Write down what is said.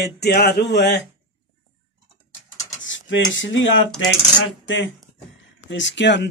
तैयार हुआ है। स्पेशली आप देख सकते हैं इसके अंदर।